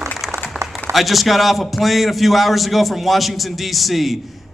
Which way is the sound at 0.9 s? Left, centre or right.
Centre.